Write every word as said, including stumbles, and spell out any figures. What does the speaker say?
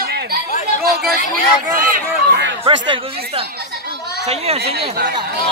Go, girls muna, girls, girls. First time, kung stand. Sa inyo yan, sa inyo yan.